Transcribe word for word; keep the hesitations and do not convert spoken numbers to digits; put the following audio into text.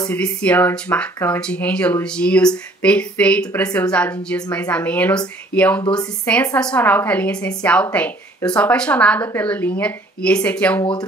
Viciante, marcante, rende elogios, perfeito para ser usado em dias mais amenos e é um doce sensacional que a linha Essencial tem. Eu sou apaixonada pela linha e esse aqui é um outro